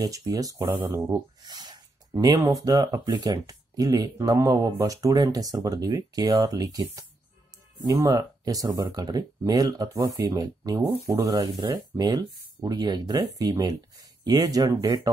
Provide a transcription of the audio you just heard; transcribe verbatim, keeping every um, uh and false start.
H P S Kodaganur. Name of the applicant, ಇಲ್ಲಿ ನಮ್ಮ ಒಬ್ಬ ಸ್ಟೂಡೆಂಟ್ ಹೆಸರು ಬರ್ದೀವಿ, ಕೆ ಆರ್ ಲಿಖಿತ್. ನಿಮ್ಮ ಹೆಸರು ಬರ್ಕೊಳ್ರಿ, ಮೇಲ್ ಅಥವಾ ಫೀಮೇಲ್. ನೀವು ಹುಡುಗರಾಗಿದ್ರೆ ಮೇಲ್, ಹುಡುಗಿಯಾಗಿದ್ರೆ female. Age and date.